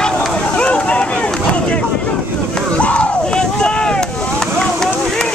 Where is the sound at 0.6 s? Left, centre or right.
Left.